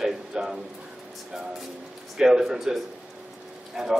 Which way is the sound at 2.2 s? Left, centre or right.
Centre.